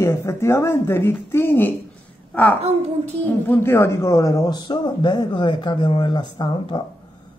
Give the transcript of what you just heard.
Effettivamente Victini ha un puntino di colore rosso, va bene, cosa che capitano nella stampa.